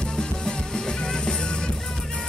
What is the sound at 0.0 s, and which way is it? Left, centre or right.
Music, centre.